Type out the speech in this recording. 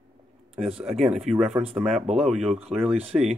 As again, if you reference the map below, you'll clearly see.